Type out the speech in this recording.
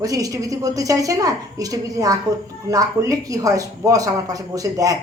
বলছে ইষ্টভীতি করতে চাইছে না, ইষ্টভীতি না করলে কি হয়, বস আমার পাশে বসে দেখ।